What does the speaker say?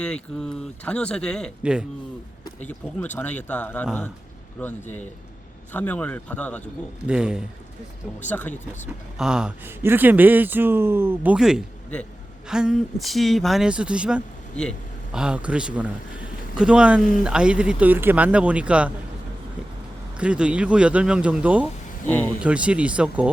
그 자녀 세대에 네. 에게 복음을 전하겠다라는 그런 이제 사명을 받아가지고 네. 시작하게 되었습니다. 아, 이렇게 매주 목요일 네. 1시 반에서 2시 반? 예. 아, 그러시구나. 그동안 아이들이 또 이렇게 만나 보니까 그래도 7, 8명 정도 예. 결실이 있었고.